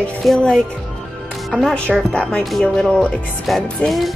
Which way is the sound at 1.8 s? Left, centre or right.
Centre.